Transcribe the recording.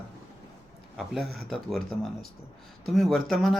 आपल्या हातात वर्तमान असतं. तुम्ही वर्तमानात.